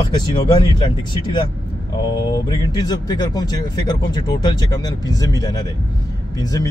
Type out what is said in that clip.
کسینوګانې، اټلانټیک سیټي ده او بریګنټین. زه فکر کوم چې ټوټل چې کوم دی نو 5 میلیونه دی، 5.